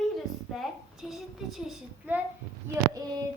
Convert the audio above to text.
Virüste çeşitli çeşitli.